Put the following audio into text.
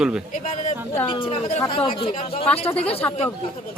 চলবে? 7টা অবধি, 5টা থেকে 7টা অবধি।